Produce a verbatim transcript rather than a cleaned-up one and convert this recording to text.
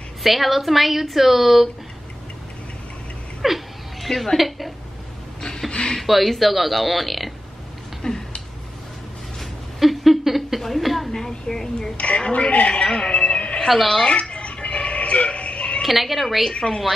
Say hello to my YouTube. He's like, well, you still gonna go on there. Why you got mad hair in your I don't even know. Hello? Can I get a rate from one?